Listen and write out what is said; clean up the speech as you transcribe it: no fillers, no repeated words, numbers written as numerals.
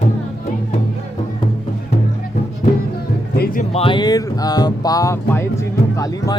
এই যে মায়ের পায়ের চিহ্ন, কালী মা।